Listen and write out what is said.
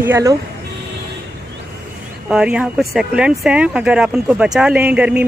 Yellow. और यहाँ कुछ सेकुलेंट्स हैं, अगर आप उनको बचा लें गर्मी।